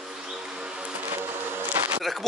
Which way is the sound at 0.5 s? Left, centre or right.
Right.